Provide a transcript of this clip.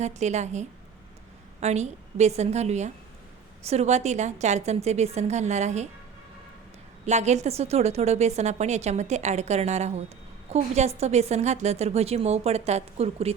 घातलेला आहे आणि बेसन घालूया. सुरुवातीला 4 चमचे बेसन घालणार आहे. लागेल तसं थोडं थोडं बेसन आपण याच्यामध्ये ॲड करणार आहोत. खूप जास्त बेसन घातलं तर भजी मऊ पडतात, कुरकुरीत.